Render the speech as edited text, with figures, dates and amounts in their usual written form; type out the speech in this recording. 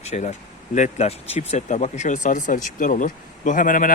Şeyler, ledler, chipsetler. Bakın şöyle sarı sarı çipler olur. Bu hemen hemen.